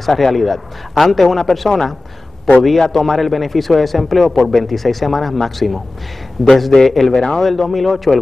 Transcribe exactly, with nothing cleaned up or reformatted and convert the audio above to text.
Esa realidad. Antes una persona podía tomar el beneficio de desempleo por veintiséis semanas máximo. Desde el verano del dos mil ocho, el